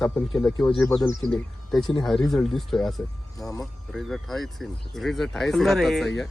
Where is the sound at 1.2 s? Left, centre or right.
Centre.